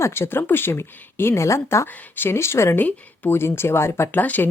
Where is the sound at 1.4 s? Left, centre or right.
Left.